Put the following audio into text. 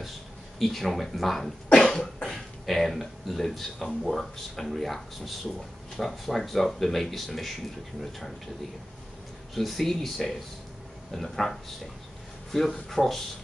Economic man lives and works and reacts and so on. So that flags up there might be some issues we can return to there. So the theory says, and the practice says, if we look across